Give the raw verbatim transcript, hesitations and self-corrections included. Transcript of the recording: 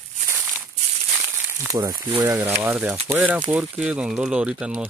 Por aquí voy a grabar de afuera porque don Lolo ahorita no